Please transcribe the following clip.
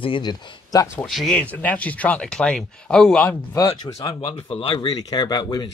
The injured. That's what she is. And now she's trying to claim, oh, I'm virtuous, I'm wonderful, I really care about women's